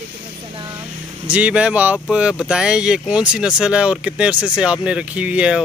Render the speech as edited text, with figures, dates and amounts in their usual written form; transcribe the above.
जी ma'am, आप बताएं ये कौन सी नस्ल है और कितने अरसे से आपने रखी हुई है?